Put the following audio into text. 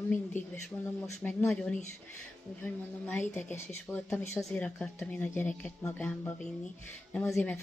Mindig, és mondom, most meg nagyon is. Úgyhogy mondom, már ideges is voltam, és azért akartam én a gyereket magánba vinni. Nem azért, mert